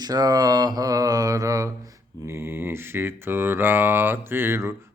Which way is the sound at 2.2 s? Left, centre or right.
Right.